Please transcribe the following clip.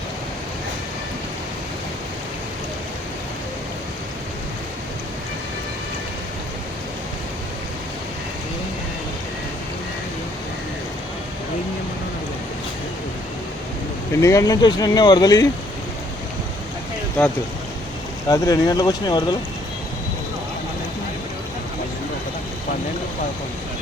ఎన్ని గంటల నుంచి వచ్చినాయి వరదలు? రాత్రి ఎన్ని గంటలకు వచ్చినాయి వరదలు? 12, 11.